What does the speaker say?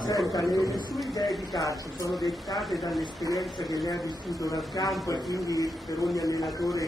Senta, le sue idee di calcio sono dettate dall'esperienza che lei ha vissuto dal campo e quindi per ogni allenatore